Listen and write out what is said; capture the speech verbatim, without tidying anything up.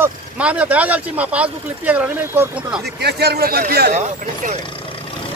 మా మీద దయదలిచి మా పాస్బుక్లు ఇప్పించగలరని మేము కోరుకుంటున్నాం. ఇది కేసీఆర్ కూడా పంపించాలి.